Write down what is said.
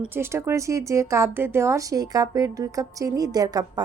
চেষ্টা করেছি যে কাপ দিয়ে দেওয়ার, সেই কাপের 2 কাপ চিনি 1.5 কাপ।